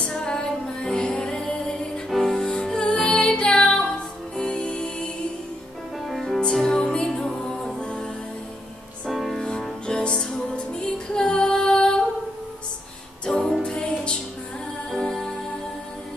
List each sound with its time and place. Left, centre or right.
0.0 s music: centre
2.0 s music: centre
2.6 s music: centre
6.0 s music: centre
6.4 s music: centre
9.0 s music: centre
9.4 s music: centre
13.2 s music: centre